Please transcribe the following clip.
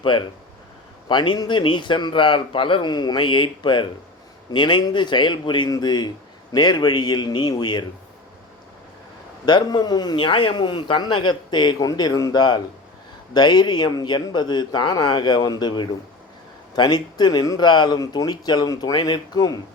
பணிந்து நீ சென்றால் பலரும் உனை ஏய்ப்பர். நினைந்து செயல்புரிந்து நேர்வழியில் நீ உயர். தர்மமும் நியாயமும் தன்னகத்தே கொண்டிருந்தால் தைரியம் என்பது தானாக வந்துவிடும். தனித்து நின்றாலும் துணிச்சலும் துணை நிற்கும்.